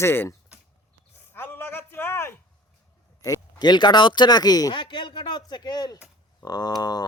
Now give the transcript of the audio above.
আলু লাগাচ্ছি ভাই। এই কেল কাটা হচ্ছে নাকি? হ্যাঁ, কেল কাটা হচ্ছে, কেল। ও।